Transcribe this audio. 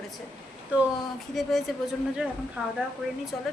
তো খিদে পেয়েছে প্রচণ্ড জোর, এখন খাওয়া দাওয়া করে নিই চলো।